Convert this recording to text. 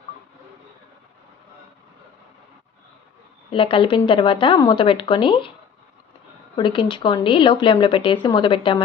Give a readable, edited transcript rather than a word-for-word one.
ఇలా కలిపిన తర్వాత మూత పెట్టుకొని ఉడికించుకోండి. లో ఫ్లేమ్లో పెట్టేసి మూత పెట్టాము.